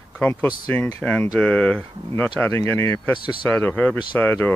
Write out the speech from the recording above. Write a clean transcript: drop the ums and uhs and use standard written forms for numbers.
Composting and not adding any pesticide or herbicide.